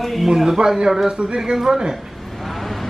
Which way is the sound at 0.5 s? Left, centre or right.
Centre.